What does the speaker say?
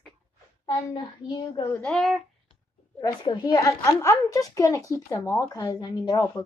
And you go there. The rest go here. I'm just gonna keep them all because, I mean, they're all Pokemon.